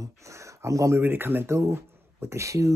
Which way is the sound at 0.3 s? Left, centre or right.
Right.